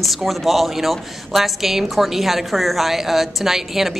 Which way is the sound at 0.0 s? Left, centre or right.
Centre.